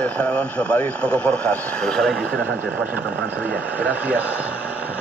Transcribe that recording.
Sara Alonso, París, Poco Forjas, Jerusalén, Cristina Sánchez, Washington, Fran Sevilla. Gracias.